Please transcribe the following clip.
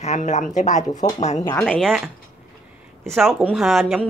25 tới 30 phút mà con nhỏ này á, cái số cũng hên giống.